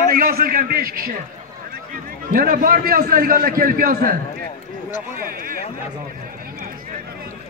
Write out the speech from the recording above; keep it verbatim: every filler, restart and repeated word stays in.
Mana yozilgan besh kishi. Yana bormi yoziladiganlar kelib yozsin.